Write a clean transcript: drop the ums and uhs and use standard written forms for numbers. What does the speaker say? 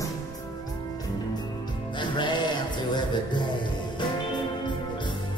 That ran through every day.